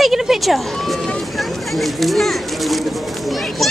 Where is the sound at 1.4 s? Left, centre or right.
Centre.